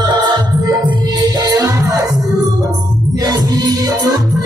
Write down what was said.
आँख में आंसू यही।